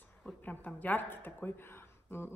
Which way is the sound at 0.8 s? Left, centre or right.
Left.